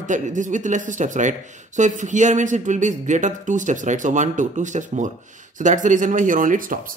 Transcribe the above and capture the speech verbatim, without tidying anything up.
This with less steps, right? So if here means it will be greater two steps, right? So one, two, two steps more. So that's the reason why here only it stops.